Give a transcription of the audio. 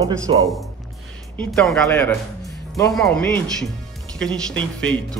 Bom, pessoal? Então, galera, normalmente, o que que a gente tem feito?